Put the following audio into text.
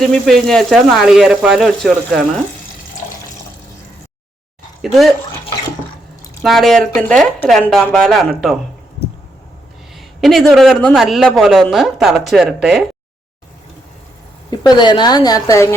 തിരുമ്മി പിഴിഞ്ഞ് വെച്ചാൽ നാളികേരപ്പാൽ ഒഴിച്ചു കൊടുക്കുകയാണ്. ഇത് നാളികേരത്തിന്റെ രണ്ടാം പാലാണ് കേട്ടോ. ഇനി ഇതിവിടെ കിടന്ന് നല്ല പോലെ ഒന്ന് തിളച്ച് വരട്ടെ. ഇപ്പോൾ ഇതേനാ ഞാൻ തേങ്ങ.